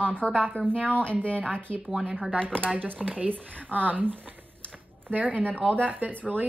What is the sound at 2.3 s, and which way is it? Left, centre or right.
Speech, left.